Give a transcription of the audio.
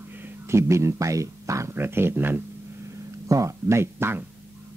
ที่บินไปต่างประเทศนั้น ก็ได้ตั้ง